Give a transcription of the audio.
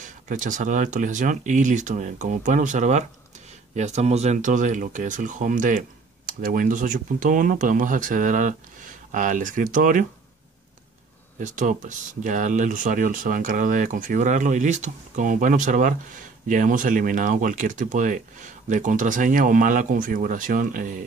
Rechazar la actualización y listo. Miren, como pueden observar, ya estamos dentro de lo que es el home de Windows 8.1. Podemos acceder al escritorio. Esto pues ya el usuario se va a encargar de configurarlo y listo. Como pueden observar, ya hemos eliminado cualquier tipo de contraseña o mala configuración.